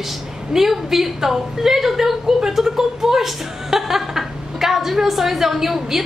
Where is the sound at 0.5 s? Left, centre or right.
Centre.